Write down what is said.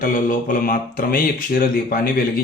లోపల మాత్రమే ఈ క్షీరదీపాన్ని.